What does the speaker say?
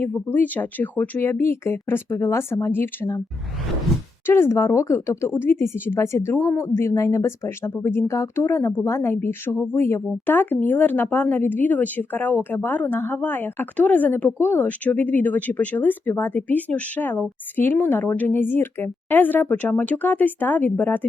В обличчя, чи хочу я бійки, розповіла сама дівчина. Через 2 роки, тобто у 2022-му, дивна й небезпечна поведінка актора набула найбільшого вияву. Так, Міллер напав на відвідувачів караоке-бару на Гаваях. Актора занепокоїло, що відвідувачі почали співати пісню «Shallow» з фільму «Народження зірки». Езра почав матюкатись та відбирати.